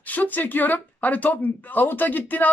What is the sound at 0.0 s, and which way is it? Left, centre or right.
Speech, left.